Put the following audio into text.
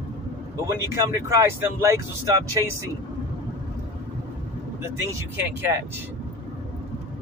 But when you come to Christ, them legs will stop chasing the things you can't catch.